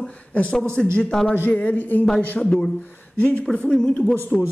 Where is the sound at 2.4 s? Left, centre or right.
Centre.